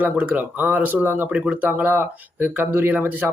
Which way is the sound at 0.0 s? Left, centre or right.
Right.